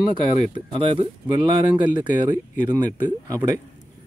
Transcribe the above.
കയറിയിട്ട്, അതായത് വെള്ളാരം കല്ല് കയറി ഇരുന്നിട്ട് അവിടെ